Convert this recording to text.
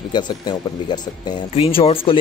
भी कर सकते हैं, ओपन भी कर सकते हैं। स्क्रीनशॉट्स को।